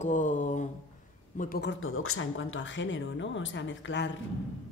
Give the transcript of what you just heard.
Muy poco ortodoxa en cuanto al género, ¿no? O sea, mezclar.